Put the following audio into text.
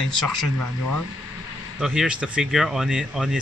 Instruction manual. So here's the figure on